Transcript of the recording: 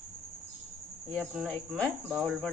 ये अपना एक मैं बाउल में।